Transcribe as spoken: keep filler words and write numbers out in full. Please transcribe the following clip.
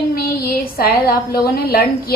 में ये शायद आप लोगों ने लर्न किया।